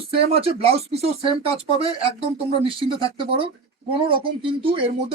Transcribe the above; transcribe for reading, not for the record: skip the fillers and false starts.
Same আছে, blouse পিসও same কাজ পাবে, একদম তোমরা নিশ্চিন্তে থাকতে পারো। কোনো রকম কিন্তু এর মধ্যে।